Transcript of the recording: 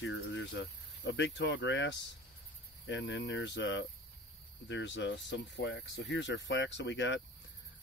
Here, there's a big tall grass, and then there's some flax. So here's our flax that we got.